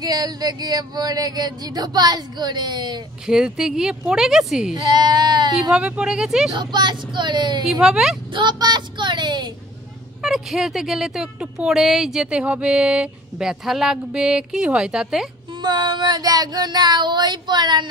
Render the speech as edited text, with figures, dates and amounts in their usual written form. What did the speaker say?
খেলতে গিয়ে পড়ে গেছি ধপাস করে। খেলতে গিয়ে পড়ে গেছিস? হ্যাঁ। কিভাবে পড়ে গেছিস? ধপাস করে। কিভাবে? ধপাস করে। আরে খেলতে গেলে তো একটু পড়েই যেতে হবে, ব্যথা লাগবে, কি হয় তাতে? মামা দেখো না, ওই পড়া।